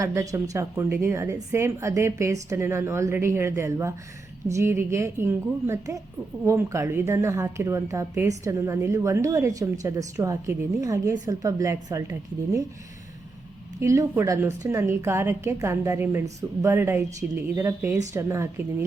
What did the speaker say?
ಅರ್ಧ ಚಮಚ ಹಾಕ್ಕೊಂಡಿದ್ದೀನಿ. ಅದೇ ಸೇಮ್ ಅದೇ ಪೇಸ್ಟನ್ನೇ ನಾನು ಆಲ್ರೆಡಿ ಹೇಳಿದೆ ಅಲ್ವಾ, ಜೀರಿಗೆ, ಇಂಗು ಮತ್ತು ಓಂಕಾಳು ಇದನ್ನು ಹಾಕಿರುವಂತಹ ಪೇಸ್ಟನ್ನು ನಾನಿಲ್ಲಿ 1.5 ಚಮಚದಷ್ಟು ಹಾಕಿದ್ದೀನಿ. ಹಾಗೆ ಸ್ವಲ್ಪ ಬ್ಲ್ಯಾಕ್ ಸಾಲ್ಟ್ ಹಾಕಿದ್ದೀನಿ. ಇಲ್ಲೂ ಕೂಡ ಅಷ್ಟೇ, ನಾನಿಲ್ಲಿ ಖಾರಕ್ಕೆ ಕಾಂದಾರಿ ಮೆಣಸು, bird I chilli ಇದರ ಪೇಸ್ಟನ್ನು ಹಾಕಿದ್ದೀನಿ.